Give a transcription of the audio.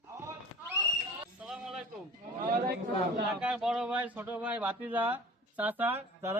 আসসালামু আলাইকুম। এলাকার বড় ভাই, ছোট ভাই, ভাতিজা, চাচা যারা।